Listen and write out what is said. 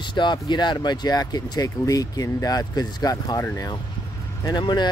Stop, get out of my jacket and take a leak, and because it's gotten hotter now. And I'm gonna